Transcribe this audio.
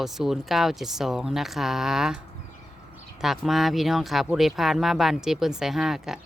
0972 นะคะ ถักมาพี่น้องค่ะ ผู้ใดผ่านมาบ้านเจเปิ้ลสายห้ากะ